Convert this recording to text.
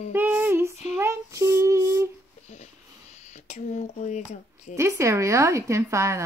Where is Ranchi? This area you can find.